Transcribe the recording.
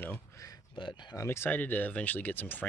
But I'm excited to eventually get some